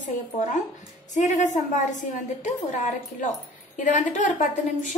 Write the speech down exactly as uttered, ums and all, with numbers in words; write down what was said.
செய்ய போகிறோம். சீரக சம்பா அரிசி வந்துட்டு ஒரு அரை கிலோ. இதை வந்துட்டு ஒரு பத்து நிமிஷம்.